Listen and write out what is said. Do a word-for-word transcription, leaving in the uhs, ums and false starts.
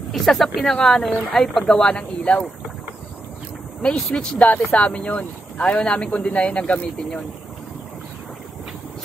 Isa sa pinakaano yun ay paggawa ng ilaw. May switch dati sa amin yun. Ayaw namin kundinayin ang gamitin yun.